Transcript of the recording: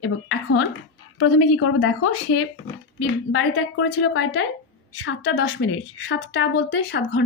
এবং এখন প্রথমে কি করবো দেখো, সে বাড়ি ত্যাগ করেছিল কয়টায়? 7টা 10 মিনিট। 7টা বলতে 7 ঘন্টা।